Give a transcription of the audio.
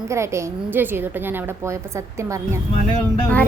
ഭയങ്കരമായിട്ട് എൻജോയ് ചെയ്തു കേട്ടോ ഞാൻ അവിടെ പോയപ്പോൾ. സത്യം പറഞ്ഞാൽ. മലകളുടെ.